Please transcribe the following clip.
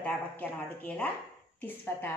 වතාවක් යනවද කියලා. 30 වතාවක්.